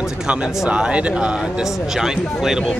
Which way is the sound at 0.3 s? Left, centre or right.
Centre.